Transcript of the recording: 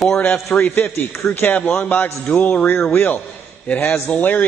Ford F-350 Crew Cab Long Box dual rear wheel. It has the Larry.